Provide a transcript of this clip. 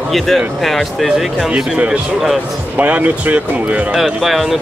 7 pH dereceyi kendi suyuma 7 pH. götürüyorum. Evet. Bayağı nötre yakın oluyor herhalde. Evet, bayağı.